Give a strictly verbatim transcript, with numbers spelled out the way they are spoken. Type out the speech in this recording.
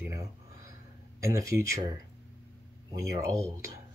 You know, in the future, when you're old.